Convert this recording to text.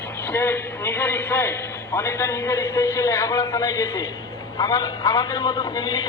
সে নিজের ইচ্ছায়, অনেকটা নিজের ইচ্ছায় সে লেখাপড়া চালাই গেছে। আমাদের মতো ফ্যামিলি।